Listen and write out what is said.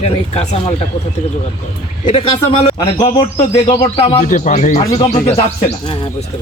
এই কাঁচামালটা কোথা থেকে জোগাড় করেন? এটা কাঁচামাল মানে গোবর তো যে গোবরটা আমার ভার্মি কম্পোস্টে যাচ্ছে না। হ্যাঁ হ্যাঁ, বুঝতে।